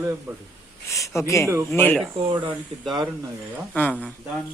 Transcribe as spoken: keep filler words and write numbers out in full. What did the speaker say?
వెంబడి ఓకే నీళ్ళు నీళ్ళు బయటకు పోవడానికి దారి ఉన్నది కదా, ఆ. దాన్ని.